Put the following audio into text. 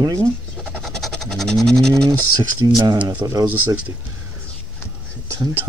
71 and 69. I thought that was a 60. So 10 times.